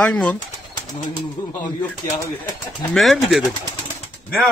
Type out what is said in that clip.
Maymun. Maymun olur mu abi? Yok ya abi. M mi dedim? Ne?